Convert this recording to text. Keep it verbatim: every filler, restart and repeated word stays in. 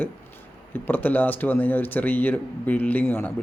ഇപ്പുറത്തെ ലാസ്റ്റ് വന്നു കഴിഞ്ഞാൽ ഒരു ചെറിയൊരു ബിൽഡിങ് കാണാം.